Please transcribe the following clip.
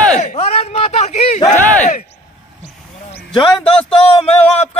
भारत माता की जय। जय हिंद दोस्तों, मैं हूं आपका।